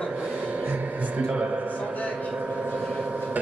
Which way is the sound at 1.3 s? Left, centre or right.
Right.